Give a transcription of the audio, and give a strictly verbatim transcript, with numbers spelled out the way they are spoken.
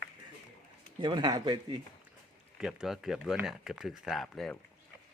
เดี๋ยวมันหาไปตี เกือบตัวเกือบล้วนเนี่ยเกือบถึกสาบแล้ว